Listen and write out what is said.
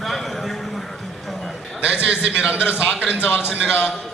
దయచేసి మీరందరూ సహకరించవలసిందిగా.